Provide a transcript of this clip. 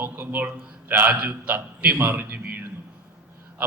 നോക്കുമ്പോൾ രാജു തട്ടിമറിഞ്ഞ് വീഴുന്നു.